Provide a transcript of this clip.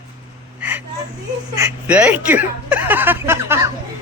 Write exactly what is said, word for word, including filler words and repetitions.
Thank you.